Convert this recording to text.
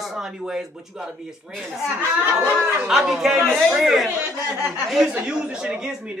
Slimy ways, but you gotta be his friend to see the shit. I became his friend. He used to use the shit against me.